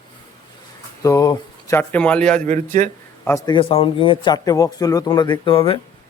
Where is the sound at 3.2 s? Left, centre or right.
Centre.